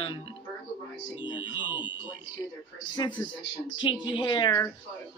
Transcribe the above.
Since it's kinky hair,